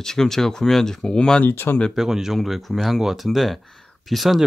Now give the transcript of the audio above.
지금 제가 구매한 제품 52,000 몇백 원 이 정도에 구매한 것 같은데 비싼.